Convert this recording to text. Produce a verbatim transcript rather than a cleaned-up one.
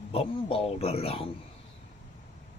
Bumbled along.